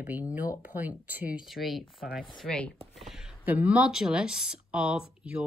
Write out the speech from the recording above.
To be 0.2353. The modulus of your